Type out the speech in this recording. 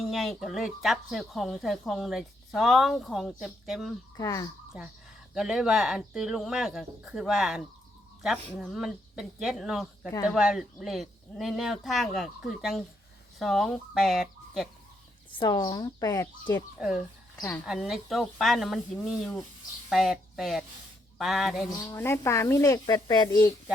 ใหญ่ก็เลยจับใส่ของใส่ของเลยสองของเต็มเต็มๆ ค่ะ จ้ะก็เลยว่าอันตื่นลงมาก็คือว่าอันจับน่ะมันเป็นเจ็ดเนาะก็ ค่ะ แต่ว่าเลขในแนวทางก็คือจัง287 287 เออ ค่ะ อันในโต๊ะป้าน่ะมันสิมีอยู่88ปลาได้นี่ อ๋อในป่ามีเลข88อีก